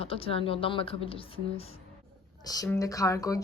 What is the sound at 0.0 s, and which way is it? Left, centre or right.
A woman's voice, centre.